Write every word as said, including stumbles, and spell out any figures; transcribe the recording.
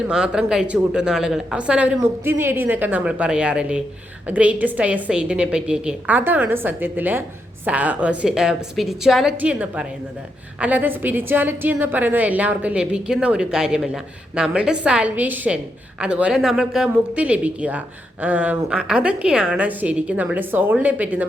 മാത്രം കഴിച്ചു കൂട്ടുന്ന ആളുകൾ അവസാനം അവർ മുക്തി നേടി എന്നൊക്കെ നമ്മൾ പറയാറില്ലേ, ഗ്രേറ്റസ്റ്റ് ആയ സെയിൻറ്റിനെ പറ്റിയൊക്കെ. അതാണ് സത്യത്തിൽ സ്പിരിച്വാലിറ്റി എന്ന് പറയുന്നത്. അല്ലാതെ സ്പിരിച്വാലിറ്റി എന്ന് പറയുന്നത് എല്ലാവർക്കും ലഭിക്കുന്ന ഒരു കാര്യമല്ല. നമ്മളുടെ സാൽവേഷൻ, അതുപോലെ നമ്മൾക്ക് മുക്തി ലഭിക്കുക, അതൊക്കെയാണ് ശരിക്കും നമ്മുടെ സോളിനെ പറ്റി.